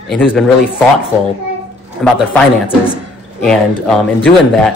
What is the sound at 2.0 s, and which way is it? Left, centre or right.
Speech, centre.